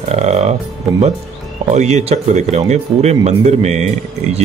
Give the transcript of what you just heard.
गुंबद, और ये चक्र दिख रहे होंगे पूरे मंदिर में।